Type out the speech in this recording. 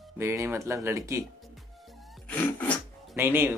बीरनी मतलब लड़की। नहीं नहीं।